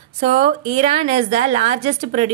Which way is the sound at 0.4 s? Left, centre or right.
Right.